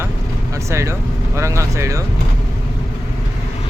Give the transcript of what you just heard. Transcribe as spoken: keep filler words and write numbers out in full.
అటు side Warangal side.